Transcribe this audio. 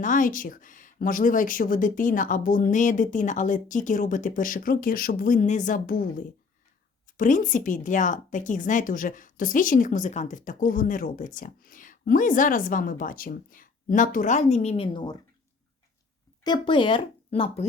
Починаючих, можливо, якщо ви дитина або не дитина, але тільки робите перші кроки, щоб ви не забули. В принципі, для таких, знаєте, вже досвідчених музикантів такого не робиться. Ми зараз з вами бачимо натуральний мі мінор. Тепер напишемо.